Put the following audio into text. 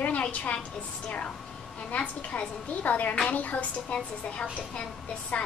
Urinary tract is sterile, and that's because in vivo there are many host defenses that help defend this site.